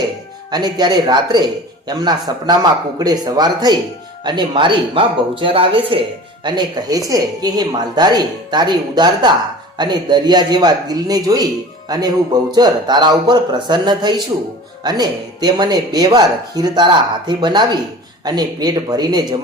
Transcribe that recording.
અને ત્યારે રાત્રે એમના સપનામાં કુકડે સવાર થઈ અને મારી માં બહુચર આવે છે અને કહે છે કે હે માલધારી, તારી ઉદારતા અને દરિયા જેવા દિલને જોઈ અને હું બહુચર તારા ઉપર પ્રસન્ન થઈ છું અને તે મને બે વાર ખીર તારા હાથે બનાવી અને પેટ ભરીને જમા.